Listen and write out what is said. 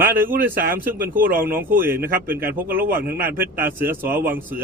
มาถึงคู่ที่ 3 ซึ่งเป็นคู่รองน้องคู่เอกนะครับเป็นการพบกันระหว่างทางด้านเพชรตาเสือสอวังเสือ